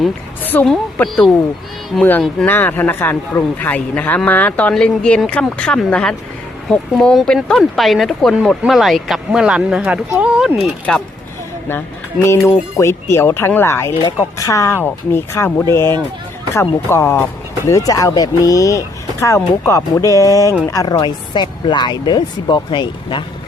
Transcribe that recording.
ซุ้มประตูเมืองหน้าธนาคารกรุงไทยนะคะ มาตอนเย็นๆค่ำๆนะคะ6 โมงเป็นต้นไปนะทุกคนหมดเมื่อไหร่กลับเมื่อนั้นนะคะ ทุกคนนี่กลับ นะเมนูก๋วยเตี๋ยวทั้งหลายและก็ข้าวมีข้าวหมูแดง ข้าวหมูกรอบ หรือจะเอาแบบนี้ข้าวหมูกรอบหมูแดง อร่อยแซ่บหลายเด้อสิบอกให้นะ